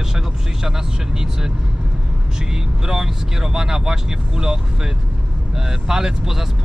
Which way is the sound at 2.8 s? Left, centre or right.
Centre.